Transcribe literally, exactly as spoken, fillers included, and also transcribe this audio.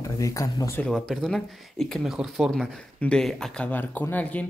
Rebeca no se lo va a perdonar y qué mejor forma de acabar con alguien.